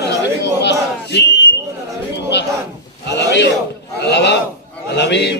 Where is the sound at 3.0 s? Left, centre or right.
Left.